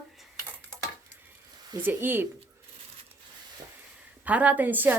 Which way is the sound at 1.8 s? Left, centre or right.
Right.